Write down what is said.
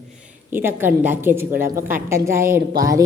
ഇതൊക്കെ ഉണ്ടാക്കി വെച്ചിക്കണം. അപ്പോൾ കട്ടൻ ചായയാണ്, പാല്.